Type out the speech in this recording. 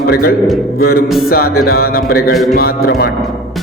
നമ്പറുകൾ വെറും സാധ്യതാ നമ്പറുകൾ മാത്രമാണ്.